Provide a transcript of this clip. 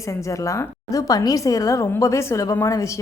செஞ்சிடலாம். அதுவும் பன்னீர் செய்கிறதுலாம் ரொம்பவே சுலபமான விஷயம்.